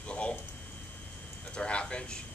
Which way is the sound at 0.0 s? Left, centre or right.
Left.